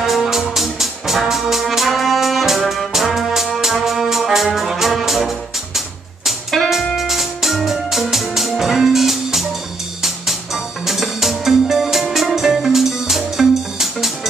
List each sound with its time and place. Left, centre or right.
0.0 s music: centre